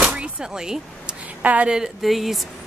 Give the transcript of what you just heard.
Recently added these